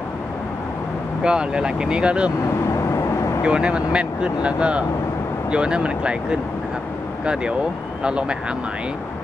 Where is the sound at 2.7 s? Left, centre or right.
Left.